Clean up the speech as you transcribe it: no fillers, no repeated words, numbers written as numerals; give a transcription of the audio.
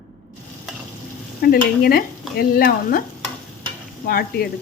കണ്ടില്ലേ, ഇങ്ങനെ എല്ലാം ഒന്ന് വാട്ടിയെടുക്കുക.